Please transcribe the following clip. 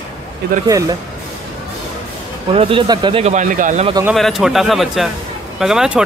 इधर खेल ले। उन्होंने तुझे धक्का दे के बाहर निकालना। मैं कहूँगा मेरा छोटा सा बच्चा है, मैं कहूँगा मेरा छोटा।